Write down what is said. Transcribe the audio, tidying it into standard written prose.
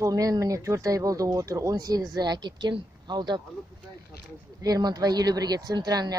Сонымен, міне, 4 ай болды отыр. 18-і әкеткен алдап. Лермонтова 51-ге, центральный.